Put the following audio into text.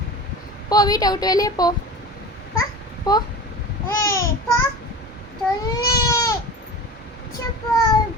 போ, வீட்டை விட்டு வெளியே போ. போ.